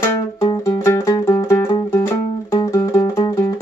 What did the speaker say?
(no speech)